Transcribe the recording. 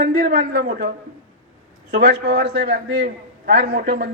मंदिर बांधलं मोठं. सुभाष पवार साहेब अगदी फार मोठं मंदिर.